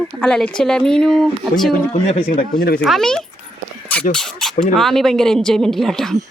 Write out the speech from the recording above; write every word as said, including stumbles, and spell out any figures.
അല്ല, ലച്ചുല്ല, മീനു, അച്ചു. കുഞ്ഞിനെ ഫേസിംഗ് കുഞ്ഞിനെ ഫേസിംഗ്. ആമി. ആമി ഭയങ്കര എൻജോയ്മെന്റിലാട്ടോ.